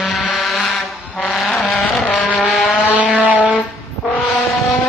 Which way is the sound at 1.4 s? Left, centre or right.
Centre.